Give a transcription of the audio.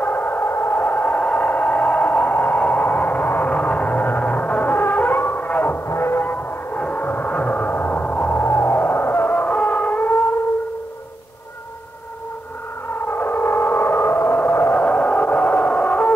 (no speech)